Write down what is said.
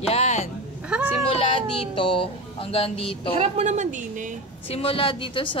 Yan. Simula dito hanggang dito. Harap mo naman din eh. Simula dito sa